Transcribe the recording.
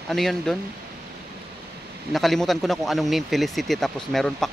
Ano yun doon? Nakalimutan ko na kung anong name, Felicity. Tapos meron pa.